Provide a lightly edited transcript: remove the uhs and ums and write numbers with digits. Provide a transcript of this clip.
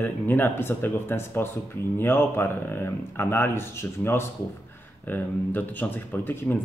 Nie napisał tego w ten sposób i nie oparł analiz czy wniosków dotyczących polityki.